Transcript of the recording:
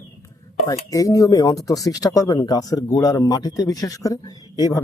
তাই এই নিয়মে অন্তত চেষ্টা করবেন গাছের গোড়ার মাটিতে বিশেষ করে এইভাবে।